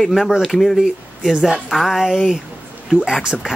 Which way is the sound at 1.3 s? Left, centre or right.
Centre.